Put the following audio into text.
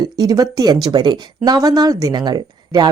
25 വരെ നവനാൾ ദിനങ്ങൾ.